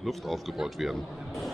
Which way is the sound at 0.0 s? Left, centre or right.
Centre.